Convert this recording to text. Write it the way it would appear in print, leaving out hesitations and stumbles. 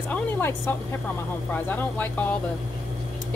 I only like salt and pepper on my home fries. I don't like all the